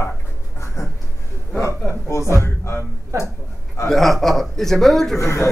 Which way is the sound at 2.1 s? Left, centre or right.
Left.